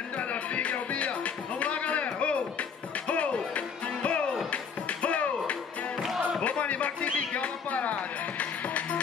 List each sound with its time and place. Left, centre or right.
0.2 s music: left